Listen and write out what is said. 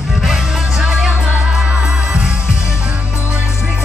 Me vuelvas a llamar, tratando de explicar.